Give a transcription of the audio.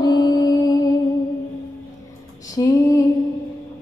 সে।